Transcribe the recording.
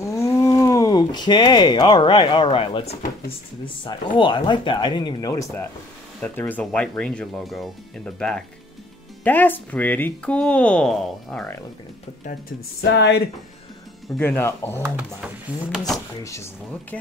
Okay, all right, all right. Let's put this to this side. Oh, I like that. I didn't even notice that there was a White Ranger logo in the back. That's pretty cool. All right, we're gonna put that to the side. We're gonna, oh my goodness gracious, look